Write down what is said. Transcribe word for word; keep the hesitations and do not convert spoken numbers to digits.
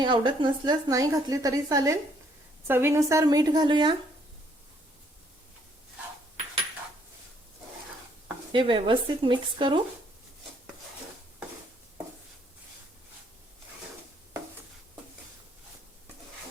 आवडत नसल्यास नाही घातली तरी चालेल. चवीनुसार मीठ घालूया. हे व्यवस्थित मिक्स करू.